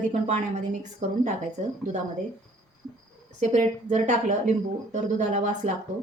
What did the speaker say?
कधी पण पाण्यामध्ये मिक्स करून टाकायचं दुधामध्ये. सेपरेट जर टाकलं लिंबू तर दुधाला वास लागतो.